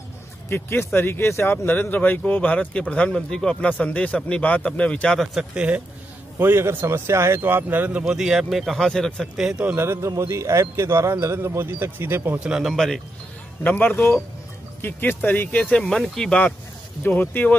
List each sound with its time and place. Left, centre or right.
0.5 s speech: left; by 5.2 s centre
5.4 s speech: centre
6.3 s speech: right
8.0 s speech: centre
9.4 s speech: centre
9.8 s speech: right
12.6 s speech: centre
13.7 s speech: left; by 16.3 s centre
17.0 s speech: left